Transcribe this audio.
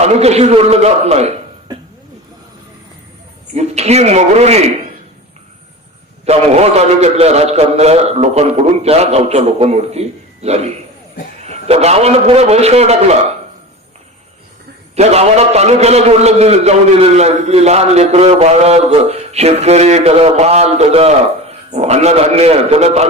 तालुक्याशी जोडलं जात नाही. इतकी मगरुरी त्या मोहोळ तालुक्यातल्या राजकारण्या लोकांकडून त्या गावच्या लोकांवरती झाली. त्या गावानं पुरा बहिष्कार टाकला. त्या गावाला तालुक्याला जोडलं जाऊ दिलेलं नाही. तिथली लहान लेकरं, बाळक, शेतकरी, त्याचा माल, त्याचा अन्नधान्य त्याला.